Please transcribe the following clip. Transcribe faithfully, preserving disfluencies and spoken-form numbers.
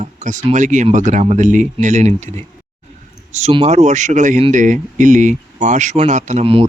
ಕಸಮಳಗಿ ಎಂಬ ಗ್ರಾಮದಲ್ಲಿ ನೆಲೆ ನಿಂತಿದೆ. ಸುಮಾರು ವರ್ಷಗಳ ಹಿಂದೆ ಇಲ್ಲಿ ಪಾರ್ಶ್ವನಾಥನ ಮೂರ್ತಿ.